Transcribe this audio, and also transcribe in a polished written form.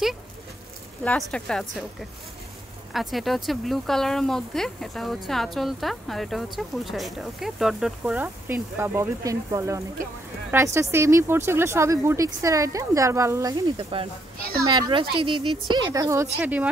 Last একটা আছে, ওকে। আচ্ছা, এটা হচ্ছে ব্লু কালারের মধ্যে, এটা হচ্ছে আঁচলটা আর এটা হচ্ছে ফুল শাড়িটা। ওকে, ডট ডট করা প্রিন্ট বা ববি প্রিন্ট বলে অনেকে। প্রাইসটা সেমই পড়ছে। এগুলো সবই বুটিক্সের আইটেম, যার ভালো লাগে নিতে পারেন। তো অ্যাড্রেসটি দিয়ে দিচ্ছি, এটা হচ্ছে ডিমার।